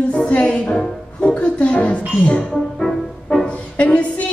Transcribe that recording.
Say, who could that have been? And you see,